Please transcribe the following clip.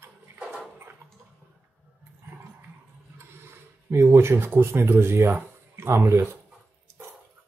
И очень вкусный, друзья, омлет.